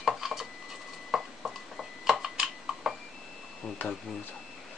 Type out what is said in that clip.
Вот так будет.